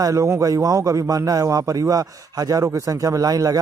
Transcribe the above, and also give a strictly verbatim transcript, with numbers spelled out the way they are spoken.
है, लोगों का, युवाओं का भी मानना है। वहाँ पर युवा हजारों की संख्या में लाइन लगा।